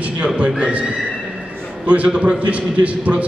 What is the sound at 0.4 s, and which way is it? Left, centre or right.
Speech, right.